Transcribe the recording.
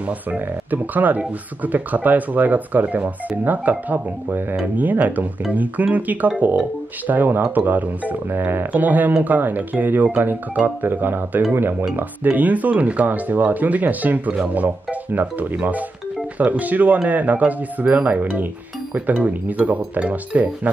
ますね。でもかなり薄くて硬い素材が使われてます。で、中多分これね、見えないと思うんですけど、肉抜き加工したような跡があるんですよね。この辺もかなりね、軽量化に関わってるかなというふうには思います。で、インソールに関しては基本的にはシンプルなものになっております。ただ後ろはね、中敷き滑らないように、こういった風に溝が掘ってありまして、